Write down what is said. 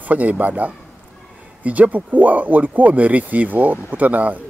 Kufanya ibada, ijapokuwa walikuwa wamerithi hivyo, mkuta na.